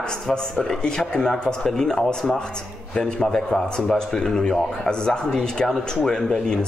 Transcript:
Ich habe gemerkt, was Berlin ausmacht, wenn ich mal weg war, zum Beispiel in New York. Also Sachen, die ich gerne tue in Berlin.